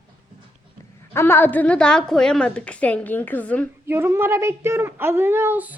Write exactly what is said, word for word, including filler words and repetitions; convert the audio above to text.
Ama adını daha koyamadık zengin kızın. Yorumlara bekliyorum. Adı ne olsun?